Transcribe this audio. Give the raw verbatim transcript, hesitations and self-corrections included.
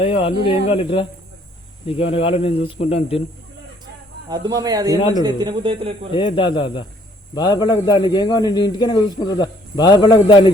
అయ్యో అల్లుడు, ఏం కావాలి ఇట్రా, నీకేమైనా కావాలో నేను చూసుకుంటాను, తిను. అద్దు మామయ్య, అది ఏం మంచిగా తినబుద్ధి అయితే కూర. ఏ దా దా దా, బాధపడకు దా, నీకేం కావాలి నేను ఇంటికైనా చూసుకుంటా, బాధపడకు దా.